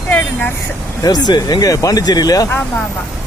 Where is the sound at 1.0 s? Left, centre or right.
Left.